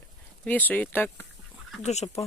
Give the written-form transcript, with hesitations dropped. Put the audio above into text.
Вішають так дуже погано.